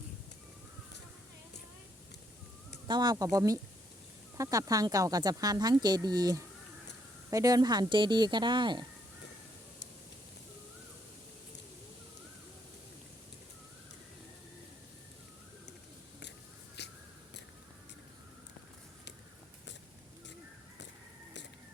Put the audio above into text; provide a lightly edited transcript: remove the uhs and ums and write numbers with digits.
แต่ว่ากับบ่มี ถ้ากลับทางเก่าก็จะผ่านทั้งเจดีย์ ไปเดินผ่านเจดีย์ก็ได้